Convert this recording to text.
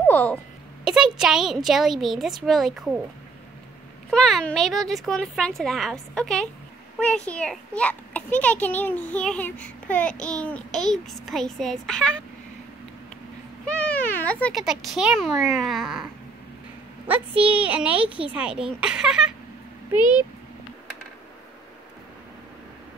Cool. It's like giant jelly beans. It's really cool. Come on, maybe we'll just go in the front of the house. Okay. We're here. Yep. I think I can even hear him putting eggs places. Let's look at the camera. Let's see an egg he's hiding. Beep.